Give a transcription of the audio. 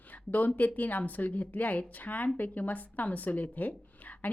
2 ते 3 आमसूल घेतले आहेत, छानपैकी मस्त आमसूल येथे. आणि